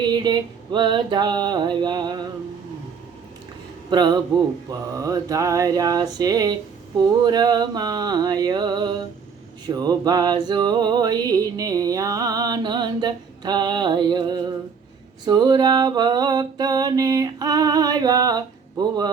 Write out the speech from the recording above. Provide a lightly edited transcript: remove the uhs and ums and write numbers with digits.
હૈડે વધાવ્યા. પ્રભુ પધાર્યા છે પુરમાય, શોભા જોઈને આનંદ થાય. સુરા ભક્તને આવ્યા ભુવ.